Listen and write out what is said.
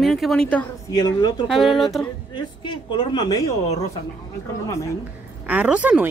Miren qué bonito. Y el otro A ver el otro. ¿Es qué? ¿Color mamey o rosa? No, es color mamey, ¿no? Ah, rosa no.